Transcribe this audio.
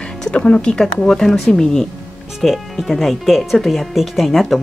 ちょっとこの企画を楽しみにしていただいて、ちょっとやっていきたいなと。